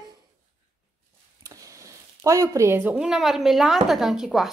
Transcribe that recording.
Poi ho preso una marmellata che anche qua